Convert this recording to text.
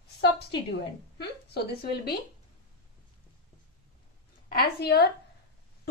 Substituent. So this will be, as here.